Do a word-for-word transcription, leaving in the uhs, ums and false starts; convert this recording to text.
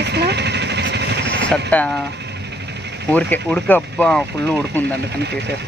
సట్ట ఊరికే ఉడక, అబ్బా ఫుల్ ఉడుకుంది అందుకని తీసేస్తాను.